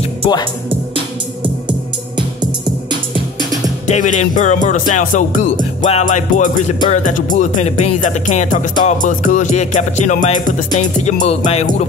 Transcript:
Boy. David and Burr murder sounds so good. Wildlife boy, grizzly birds at your woods, plenty beans at the can, talking Starbucks, cuz yeah, cappuccino, man, put the steam to your mug, man. Who the